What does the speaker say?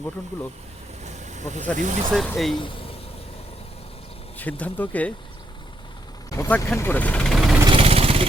সংগঠনগুলো প্রফেসর ইউনূসের এই সিদ্ধান্তকে প্রত্যাখ্যান করে দিল।